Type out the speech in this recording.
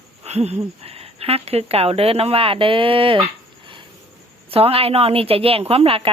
ฮักคือเก่าเด้อน้ำว่าเด้อ สองไอ้น้องนี่จะแย่งความรักกัน